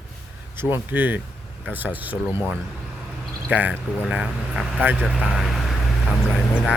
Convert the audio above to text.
ช่วงที่กษัตริย์โซโลมอน แก่ตัวแล้วนะครับ ใกล้จะตายทำอะไรไม่ได้